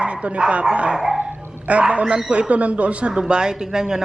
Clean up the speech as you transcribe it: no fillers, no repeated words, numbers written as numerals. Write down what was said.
Ito ni Papa. Baunan ko ito nung doon sa Dubai. Tignan nyo.